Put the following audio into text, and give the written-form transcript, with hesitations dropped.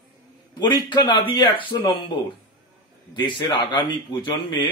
পরীক্ষা না দিয়ে 100 নম্বর। দেশের আগামী প্রজন্মের।